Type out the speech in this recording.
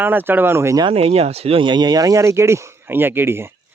આણા ચડવાનું છે. ત્યાં ને અહીંયા હશે. જો અહીંયા અહીંયા અહીંયા રહી કેડી, અહીંયા કેડી છે.